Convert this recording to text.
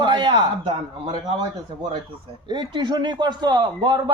পড়াইয়া। সাবধান, আমারে খাওয়াইতেছে, পড়াইতেছে। এই টিউশনি করছো ঘর।